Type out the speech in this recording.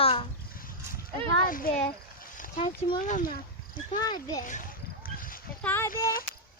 Efe abi. Saçmalama. Efe abi. Efe abi.